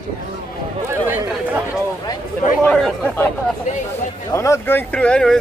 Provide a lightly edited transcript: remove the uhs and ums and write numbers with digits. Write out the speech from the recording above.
I'm not going through anyways.